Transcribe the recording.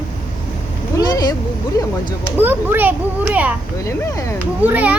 Bu nereye? Bu buraya mı acaba? Bu buraya, bu buraya. Öyle mi? Bu buraya.